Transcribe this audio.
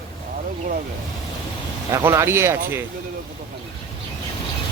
আরো ঘোরাবে। এখন আড়িয়ে আছে। তুলে দেবে কতখানি।